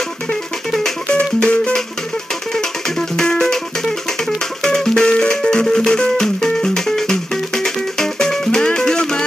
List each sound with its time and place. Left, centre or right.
0.3 s music: centre
1.1 s music: centre
4.6 s music: centre